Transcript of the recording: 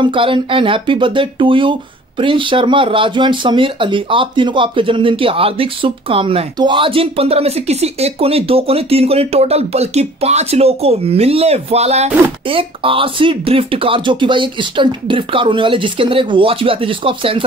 Karan and happy birthday to you Prince Sharma, Raju and Sameer Ali. आप तीनों को आपके जन्मदिन की हार्दिक शुभकामनाएं। तो आज इन 15 में से किसी एक को नहीं, दो को नहीं, तीन को नहीं, टोटल बल्कि 5 लोगों को मिलने वाला है एक RC drift car, जो कि भाई एक stunt drift car होने वाले, जिसके अंदर एक वॉच भी आती है जिसको आप सेंसर।